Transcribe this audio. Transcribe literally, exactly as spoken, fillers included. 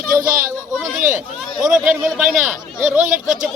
কেউ যায় অন্যদিকে কোনো ট্রেন মেল পায় না, এ রোজ লেট করছে।